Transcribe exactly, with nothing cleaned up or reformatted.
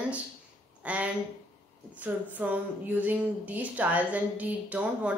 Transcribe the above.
And from using these styles, and they don't want.